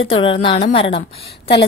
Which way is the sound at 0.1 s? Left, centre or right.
Left.